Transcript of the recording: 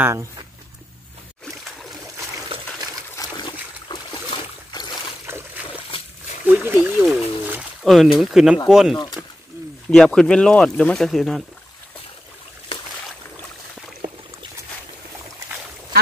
าง อุ้ย อีหลีอยู่ เออ นี่มันขึ้นนำก้น เหยียบขึ้นเป็นโลด เดี๋ยวมันก็สินั่น